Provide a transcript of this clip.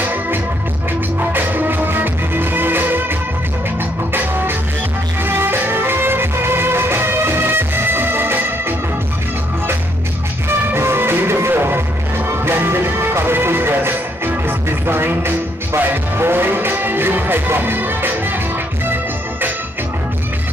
This beautiful, blended, colorful dress is designed by Boy Yumkhaibam.